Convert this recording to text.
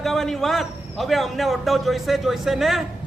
લગાવવાની વાત. હવે અમને અડ્ડો જોઈશે, જોઈશે ને.